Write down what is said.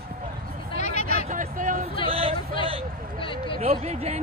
No big.